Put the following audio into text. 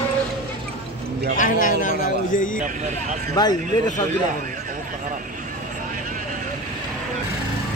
ভাই, মেরে সব দিলাম। অবস্থা খারাপ।